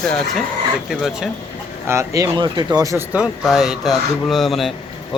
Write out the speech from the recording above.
আছে, দেখতে পাচ্ছেন। আর এই মোরগটা একটু অসুস্থ, তাই এটা দুর্বল, মানে।